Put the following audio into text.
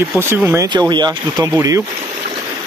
E possivelmente é o riacho do Tamboril.